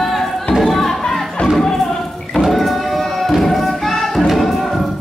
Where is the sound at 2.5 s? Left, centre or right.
Centre.